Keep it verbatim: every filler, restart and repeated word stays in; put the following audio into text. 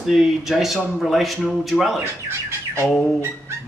The JSON relational duality. Oh.